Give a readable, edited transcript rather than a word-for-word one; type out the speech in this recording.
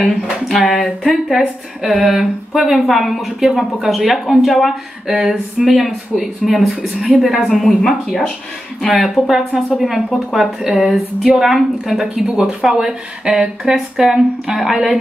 Ten test, powiem Wam, może pierw Wam pokażę, jak on działa. Zmyjemy razem mój makijaż. Po pracy na sobie mam podkład z Diora, ten taki długotrwały, kreskę, eyeliner.